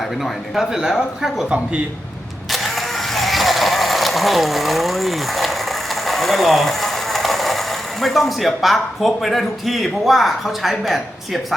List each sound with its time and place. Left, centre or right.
0.0 s speech: centre
1.5 s speech: centre
2.5 s vehicle: centre